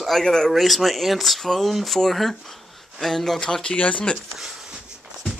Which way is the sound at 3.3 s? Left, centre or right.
Centre.